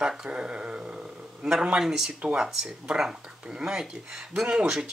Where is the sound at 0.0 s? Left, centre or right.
Centre.